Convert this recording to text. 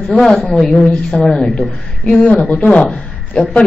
はその容易に引き下がらないというようなことは、やっぱり。